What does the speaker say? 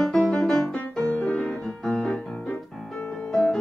(no speech)